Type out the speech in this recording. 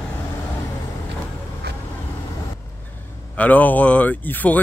Alors, il faut